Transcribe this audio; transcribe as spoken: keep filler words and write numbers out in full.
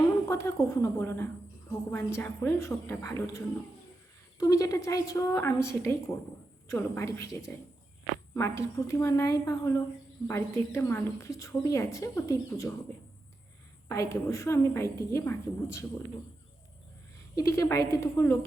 এমন কথা কখনো বলো না, ভগবান যা করেন সবটা ভালোর জন্য। তুমি যেটা চাইছো আমি সেটাই করব। চলো বাড়ি ফিরে যাই। মাটির প্রতিমা নাই বা হলো, বাড়িতে একটা মা লক্ষ্মীর ছবি আছে, ওতেই পুজো হবে। বাইকে বসো, আমি বাড়িতে গিয়ে মাকে বুঝিয়ে বলবো। এদিকে বাড়িতে তখন।